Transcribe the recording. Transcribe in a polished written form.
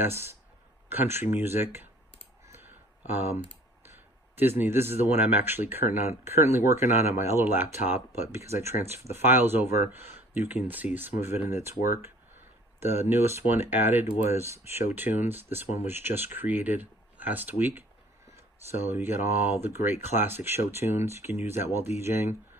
S, country music. Disney, this is the one I'm actually currently working on my other laptop, but because I transferred the files over, you can see some of it in its work. The newest one added was Showtunes. This one was just created last week. So you got all the great classic show tunes. You can use that while DJing.